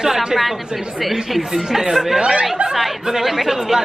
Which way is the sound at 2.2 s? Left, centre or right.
Right.